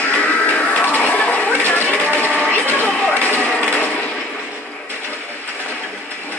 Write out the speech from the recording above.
Reasonable force, Tommy. Reasonable force.